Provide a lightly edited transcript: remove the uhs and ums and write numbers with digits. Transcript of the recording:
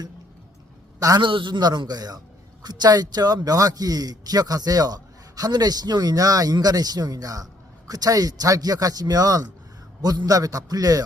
나눠준다는 거예요. 그 차이점 명확히 기억하세요. 하늘의 신용이냐 인간의 신용이냐, 그 차이 잘 기억하시면 모든 답이 다 풀려요.